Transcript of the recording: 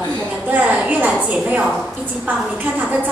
我们的月兰姐妹哦，一级棒，你看她的照。